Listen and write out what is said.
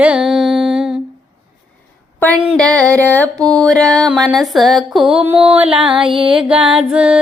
पंढरपूर मनस खुमोलाये गाजर.